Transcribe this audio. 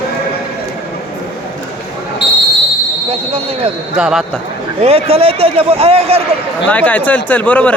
झाला आता. ए चल, नाही काय, चल चल, बरोबर.